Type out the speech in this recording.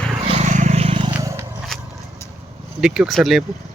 Dicky ఒకసారి లేపు.